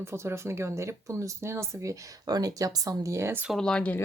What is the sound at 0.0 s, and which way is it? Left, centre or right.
Speech, right.